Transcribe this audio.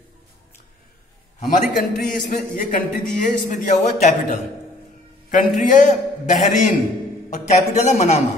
हमारी कंट्री, इसमें ये कंट्री दी है, इसमें दिया हुआ है कैपिटल, कंट्री है बहरीन और कैपिटल है मनामा।